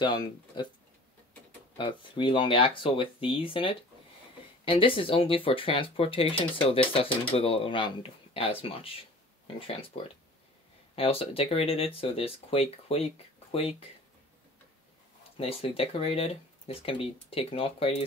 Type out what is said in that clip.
A 3 long axle with these in it. And this is only for transportation, so this doesn't wiggle around as much in transport. I also decorated it, so there's Quake, Quake, Quake. Nicely decorated. This can be taken off quite